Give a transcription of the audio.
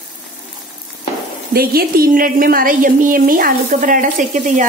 देखिए 3 मिनट में हमारा यम्मी यम्मी आलू का पराठा सेक के तैयार।